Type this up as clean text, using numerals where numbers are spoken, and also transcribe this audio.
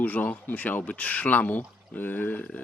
Dużo musiało być szlamu.